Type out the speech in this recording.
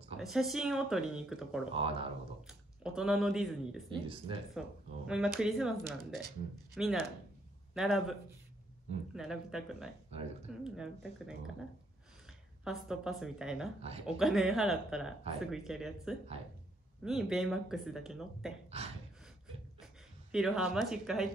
か？写真を撮りに行くところ。ああ、なるほど。大人のディズニーですね。いいですね。そう。もう今クリスマスなんで、みんな並ぶ。並びたくない。並びたくない。うん、並びたくないから。ファストパスみたいな、お金払ったらすぐ行けるやつにベイマックスだけ乗って、フィルハーマジック入っ